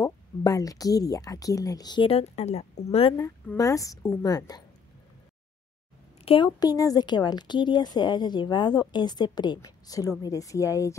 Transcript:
Valkiria, a quien la eligieron a la humana más humana. ¿Qué opinas de que Valkiria se haya llevado este premio? ¿Se lo merecía ella?